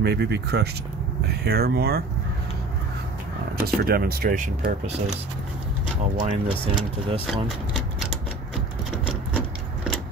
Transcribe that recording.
Maybe be crushed a hair more, just for demonstration purposes. I'll wind this into this one.